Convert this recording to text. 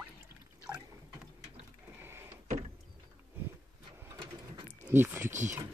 Hier, Flücki.